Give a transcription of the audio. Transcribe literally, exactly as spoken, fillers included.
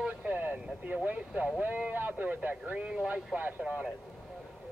Overton at the away cell, way out there with that green light flashing on it.